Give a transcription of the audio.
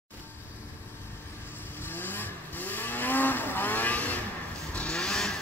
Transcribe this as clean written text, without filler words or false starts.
(no speech)